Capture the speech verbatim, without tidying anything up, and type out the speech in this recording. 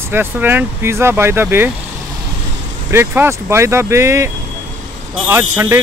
Restaurant Pizza by the Bay, breakfast by the Bay. आज Sunday.